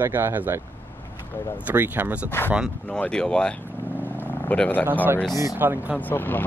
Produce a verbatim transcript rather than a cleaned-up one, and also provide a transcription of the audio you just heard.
That guy has like three cameras at the front. No idea why. Whatever that car is. Like You cutting cunts off in the